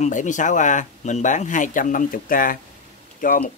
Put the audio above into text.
76A mình bán 250k cho một.